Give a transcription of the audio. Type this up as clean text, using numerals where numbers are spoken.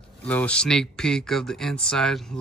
Little sneak peek of the inside.